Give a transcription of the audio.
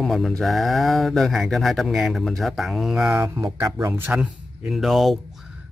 Mình sẽ đơn hàng trên 200.000 thì mình sẽ tặng một cặp rồng xanh Indo.